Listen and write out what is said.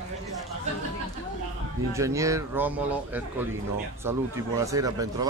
Ingegner Romolo Ercolino, saluti, buonasera, ben trovato.